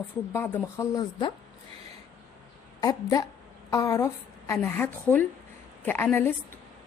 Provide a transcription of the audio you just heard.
المفروض بعد ما اخلص ده ابدا اعرف أنا هدخل ك analyst.